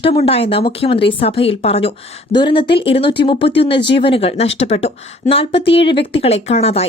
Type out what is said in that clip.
നഷ്ടമുണ്ടായെന്ന് മുഖ്യമന്ത്രി സഭയിൽ പറഞ്ഞു. ദുരന്തത്തിൽ 231 ജീവനുകൾ നഷ്ടപ്പെട്ടു. 47 വ്യക്തികളെ കാണാതായി.